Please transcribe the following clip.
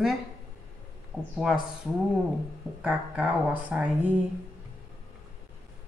Né? Cupuaçu, o cacau, o açaí.